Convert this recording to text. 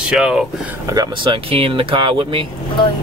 Show. I got my son Keen in the car with me. Hello.